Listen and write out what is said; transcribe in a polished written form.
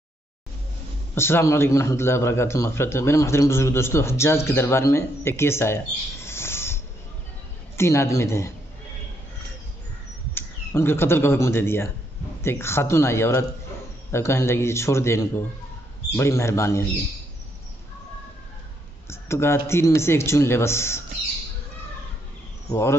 अस्सलाम वालेकुम रहमतुल्लाहि व बरकातुहू। मग़फ़िरत। मेरे मुहतरम बुज़ुर्ग दोस्तों, हज्जाज के दरबार में एक केस आया। तीन आदमी थे, उनके कत्ल का हुक्म दे दिया। तो एक खातून आई, औरत, और कहने लगी छोड़ दे इनको, बड़ी मेहरबानी होगी। तो कहा तीन में से एक चुन ले बस। वो औरत।